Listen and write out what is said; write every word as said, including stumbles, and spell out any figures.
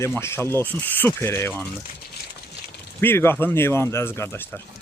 Maşallah olsun, super heyvandır. Bir qapının heyvanıdır, əziz qardaşlar.